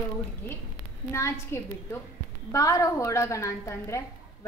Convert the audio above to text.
ಹುಡುಗಿ ನಾಚಿಕೆ ಬಿಟ್ಟು ಬಾರೋ ಹೊರಡೋಣ ಅಂತಂದರೆ.